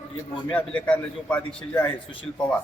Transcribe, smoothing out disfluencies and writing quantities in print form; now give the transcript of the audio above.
हे भूमी अभिलेख कार्यालयाचे उपाधीक्षक जे आहे सुशील पवार.